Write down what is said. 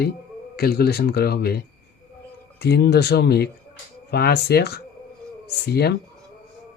Calculation করা হবে 3.51 CM.